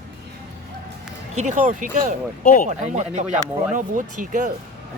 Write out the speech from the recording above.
Critical Trigger โอ้ ให้ผลทั้งหมด อันนี้ก็ยาโม Chrono Boost Trigger.